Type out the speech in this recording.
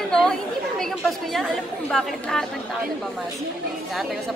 No, hindi malamig ang Pasko niya. Alam mo kung bakit lahat ng tao nagmamahal sa kanya. Lahat ng sa